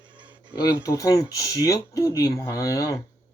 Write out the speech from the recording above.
여기 도성 지역들이 많아요.